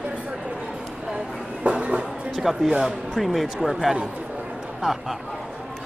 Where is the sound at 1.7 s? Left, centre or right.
Centre.